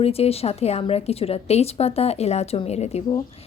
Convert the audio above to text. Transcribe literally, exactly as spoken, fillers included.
মরিচের সাথে আমরা কিছুটা তেজপাতা, এলাচও মেরে দিব।